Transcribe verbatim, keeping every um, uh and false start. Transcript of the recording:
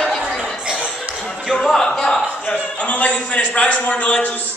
Yo, Bob, Bob. Yes. I'm gonna let you finish, but I just wanted to let you.